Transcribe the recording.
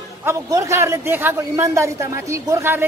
अब गोर्खाहरूले देखाएको इमान्दारितामाथि, गोर्खाहरूले।